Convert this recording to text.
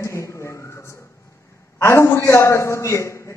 Into NE થશે. આનું મૂલ્ય આપણે શોધીએ.